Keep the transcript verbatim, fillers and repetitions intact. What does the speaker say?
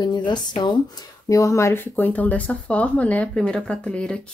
Organização. Meu armário ficou então dessa forma, né? A primeira prateleira aqui.